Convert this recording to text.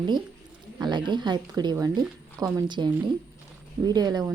అలాగే హైప్ కూడా ఇవ్వండి, కామెంట్ చేయండి. వీడియో ఎలా